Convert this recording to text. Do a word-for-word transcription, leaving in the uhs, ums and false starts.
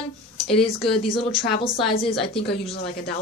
It is good. These little travel sizes, I think, are usually like a dollar.